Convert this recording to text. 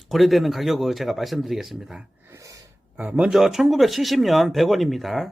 거래되는 가격을 제가 말씀드리겠습니다. 먼저 1970년 100원입니다.